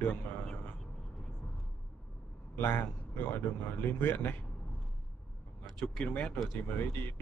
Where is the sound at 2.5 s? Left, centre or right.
Left.